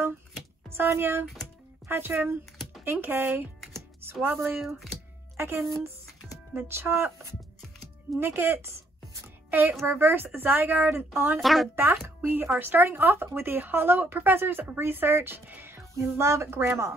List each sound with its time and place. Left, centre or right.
0.7 s speech: right
6.5 s speech: right
8.2 s speech: right
11.4 s speech: centre
11.7 s speech: right